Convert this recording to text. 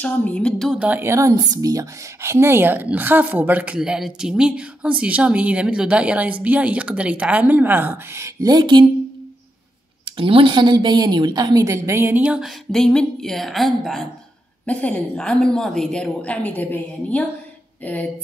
Jamais يمدوا دائرة نسبيه. حنايا نخافوا برك على التلميذ، on sait jamais إذا مدلو دائرة نسبيه يقدر يتعامل معاها، لكن المنحنى البياني والأعمدة البيانية دايما عام بعام. مثلا العام الماضي داروا أعمدة بيانية.